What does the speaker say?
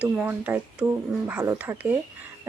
মনটা একটু ভালো থাকে।